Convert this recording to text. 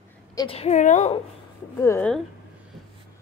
It turned out good.